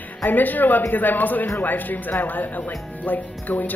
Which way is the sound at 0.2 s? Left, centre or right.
Left.